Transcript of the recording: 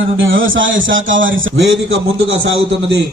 వ్యవసాయ శాఖ వారి వేదిక ముందుగా సాగుతున్నది.